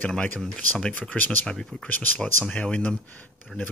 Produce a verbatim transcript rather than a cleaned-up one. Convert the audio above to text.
Going to make them something for Christmas, maybe put Christmas lights somehow in them, but I never